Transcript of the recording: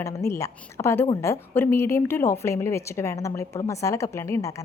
വേണമെന്നില്ല. അപ്പോൾ അതുകൊണ്ട് ഒരു medium to law ഫ്ലെയിമിൽ വെച്ചിട്ട് വേണം നമ്മളിപ്പോഴും മസാല കപ്പലണ്ടി ഉണ്ടാക്കാൻ.